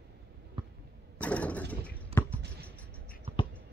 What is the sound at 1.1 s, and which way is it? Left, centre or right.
Mechanisms, centre.